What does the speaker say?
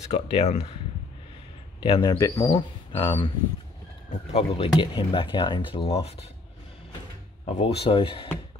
Got down there a bit more. We'll probably get him back out into the loft. I've also